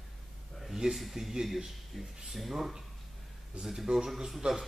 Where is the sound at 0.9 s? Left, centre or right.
Centre.